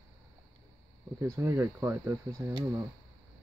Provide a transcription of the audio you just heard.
Okay, sorry I got quiet there for a second. I don't know.